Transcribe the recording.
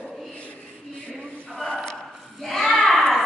Here, up. Yes.